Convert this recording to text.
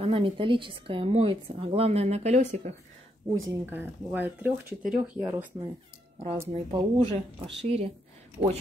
Она металлическая, моется, а главное, на колесиках узенькая. Бывает трех-четырехъярусные, разные, поуже, пошире. Очень.